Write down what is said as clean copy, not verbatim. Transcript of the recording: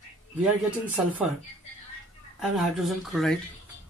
We are getting sulfur and hydrogen chloride.